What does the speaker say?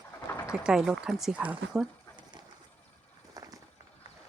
ใกล้ๆรถคันสีขาวทุกคน